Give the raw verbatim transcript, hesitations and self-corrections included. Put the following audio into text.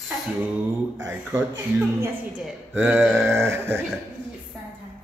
So I caught you. Yes, you did. Uh, You sanitize.